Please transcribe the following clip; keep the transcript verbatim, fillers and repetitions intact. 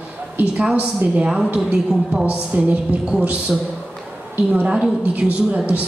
Il caos delle auto decomposte nel percorso, in orario di chiusura del